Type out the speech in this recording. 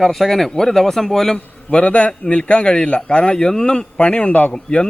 കർഷകന് ഒരു ദിവസം പോലും വെറുതെ നിൽക്കാൻ കഴിയില്ല. കാരണം എന്നും പണിയുണ്ടാകും.